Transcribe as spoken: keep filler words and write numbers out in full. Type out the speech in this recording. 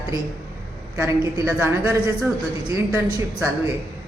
रात्री, कारण की तिला जाणं गरजेचं होतं, तिची इंटर्नशिप चालू आहे.